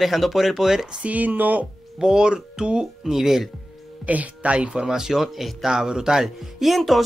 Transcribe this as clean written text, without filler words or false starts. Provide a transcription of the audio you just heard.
Manejando por el poder, sino por tu nivel. Esta información está brutal. Y entonces